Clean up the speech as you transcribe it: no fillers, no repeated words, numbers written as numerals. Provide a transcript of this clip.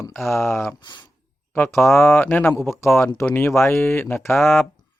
ก็ขอแนะนำอุปกรณ์ตัวนี้ไว้นะครับ